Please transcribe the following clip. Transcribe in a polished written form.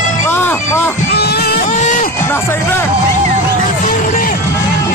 Nasa iba.